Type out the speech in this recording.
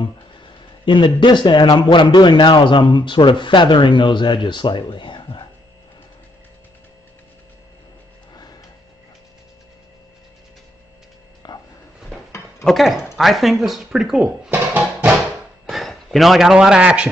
In the distance, and what I'm doing now is I'm sort of feathering those edges slightly. Okay, I think this is pretty cool. You know, I got a lot of action.